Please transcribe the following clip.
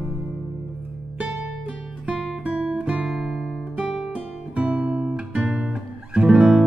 (no speech)